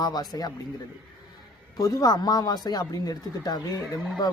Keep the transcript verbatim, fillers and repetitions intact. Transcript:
அமாவாசை அப்படிங்கிறது. பொதுவாக அமாவாசை அப்படின்னு எடுத்துக்கிட்டாவே ரொம்ப.